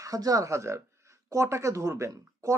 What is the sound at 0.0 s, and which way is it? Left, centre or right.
A man's voice, right.